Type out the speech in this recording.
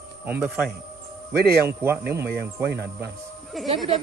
Wɔn bɛfa yɛn. Wei de yɛ nkoa, na mmom ɛyɛ nkoa in advance. Dabi, dabi.